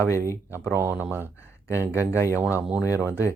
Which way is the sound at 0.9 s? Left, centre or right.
Right.